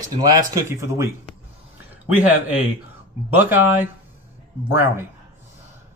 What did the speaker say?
And last cookie for the week. We have a Buckeye brownie.